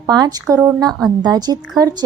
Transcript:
5 કરોડના અંદાજિત ખર્ચે.